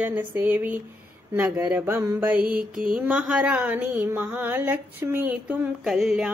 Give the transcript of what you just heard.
जनसेवी। नगर बम्बई की महारानी महालक्ष्मी तुम कल्याण।